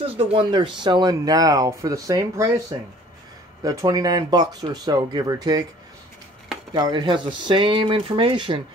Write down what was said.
This is the one they're selling now for the same pricing, the 29 bucks or so, give or take. Now it has the same information.